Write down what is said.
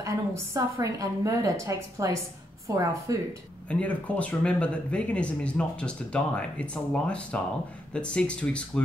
Animal suffering and murder takes place for our food. And yet, of course, remember that veganism is not just a diet, it's a lifestyle that seeks to exclude